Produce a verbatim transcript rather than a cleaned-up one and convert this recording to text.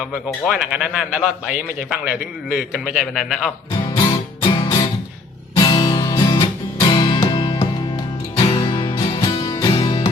มันก็ค่อยหลังกันนานๆตลอดไปไม่ใช่ฟังแล้วถึงเลิกกันไม่ใช่แบบนั้นนะเอ้า